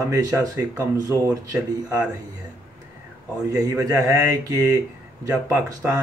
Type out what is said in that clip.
हमेशा से कमज़ोर चली आ रही है और यही वजह है कि जब पाकिस्तान।